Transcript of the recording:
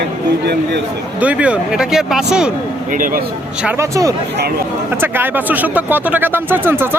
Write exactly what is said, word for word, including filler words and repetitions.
দুই দিন দিয়েছে। দুই বিয়ন। এটা কি আর বাছুর? এটা বাছুর। ষাড় বাছুর। আচ্ছা, গায়ে বাছুর সত্য কত টাকা দাম চাচ্ছেন চাচা?